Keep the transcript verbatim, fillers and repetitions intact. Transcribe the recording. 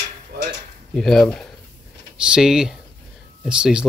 What? You have C, it's these